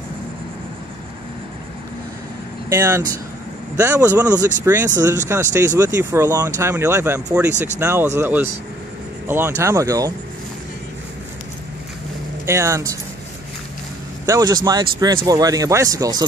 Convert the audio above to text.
And that was one of those experiences that just kind of stays with you for a long time in your life. I'm 46 now, so that was a long time ago. And that was just my experience about riding a bicycle. So